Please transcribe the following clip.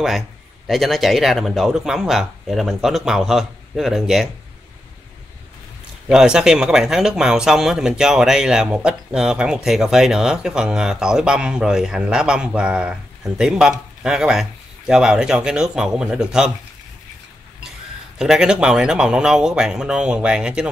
Các bạn, để cho nó chảy ra rồi mình đổ nước mắm vào, vậy là mình có nước màu thôi, rất là đơn giản. Rồi sau khi mà các bạn thắng nước màu xong thì mình cho vào đây là một ít, khoảng một thìa cà phê nữa, cái phần tỏi băm rồi hành lá băm và hành tím băm ha các bạn, cho vào để cho cái nước màu của mình nó được thơm. Thực ra cái nước màu này nó màu nâu nâu các bạn, nó nâu vàng vàng chứ.